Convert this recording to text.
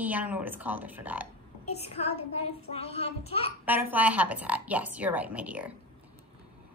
I don't know what it's called, I forgot. It's called a butterfly habitat. Butterfly habitat. Yes, you're right, my dear.